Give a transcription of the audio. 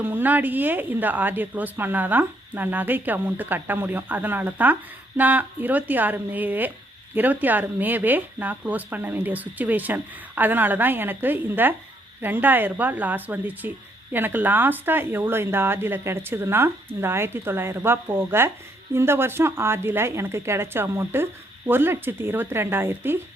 முன்னாடியே இந்த ஆர்டியை க்ளோஸ் பண்ணால் தான் நான் நகைக்கு அமௌண்ட்டு கட்ட முடியும். அதனால தான் நான் 26 மேவே நான் க்ளோஸ் பண்ண வேண்டிய சுச்சுவேஷன். அதனால தான் எனக்கு இந்த 2000 ரூபாய் லாஸ் வந்துச்சு. எனக்கு லாஸ்ட்டாக எவ்வளோ இந்த ஆர்டியில் கிடச்சிதுன்னா, இந்த 1900 ரூபாய் போக இந்த வருஷம் ஆர்டியில் எனக்கு கிடைச்ச அமௌண்ட்டு 1,22,000.